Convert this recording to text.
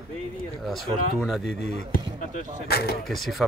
La sfortuna che si fa.